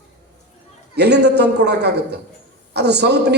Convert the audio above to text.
ಎಲ್ಲಿಂದ ತಂದು ಕೊಡೋಕ್ಕಾಗುತ್ತೆ? ಆದ್ರೆ ಸ್ವಲ್ಪ ನೀವು.